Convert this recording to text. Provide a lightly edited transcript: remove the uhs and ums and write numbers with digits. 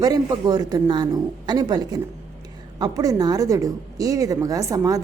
వివరింపగోరుతున్నాను అని పలికెను. అప్పుడు నారదుడు ఈ విధముగా సమాధానం.